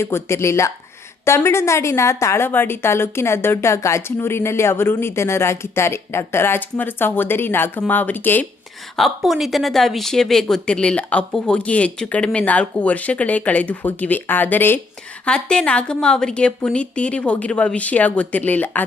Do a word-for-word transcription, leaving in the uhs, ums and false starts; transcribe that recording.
ಗೊತ್ತಿರಲಿಲ್ಲ. ತಮಿಳುನಾಡಿನ ತಾಳವಾಡಿ ತಾಲೂಕಿನ ದೊಡ್ಡ ಗಾಜನೂರಿನಲ್ಲಿ ಅವರು ನಿಧನರಾಗಿದ್ದಾರೆ. ಡಾಕ್ಟರ್ ರಾಜ್ಕುಮಾರ್ ಸಹೋದರಿ ನಾಗಮ್ಮ ಅವರಿಗೆ ಅಪ್ಪು ನಿಧನದ ವಿಷಯವೇ ಗೊತ್ತಿರಲಿಲ್ಲ. ಅಪ್ಪು ಹೋಗಿ ಹೆಚ್ಚು ಕಡಿಮೆ ನಾಲ್ಕು ವರ್ಷಗಳೇ ಕಳೆದು ಹೋಗಿವೆ. ಆದರೆ ಅತ್ತೆ ನಾಗಮ್ಮ ಅವರಿಗೆ ಪುನೀತ್ ತೀರಿ ಹೋಗಿರುವ ವಿಷಯ ಗೊತ್ತಿರಲಿಲ್ಲ.